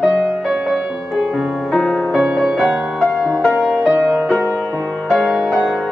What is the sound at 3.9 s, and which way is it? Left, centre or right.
Music, right.